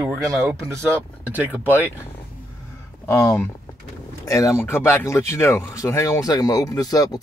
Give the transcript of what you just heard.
We're gonna open this up and take a bite. And I'm gonna come back and let you know. So hang on one second. I'm gonna open this up. We'll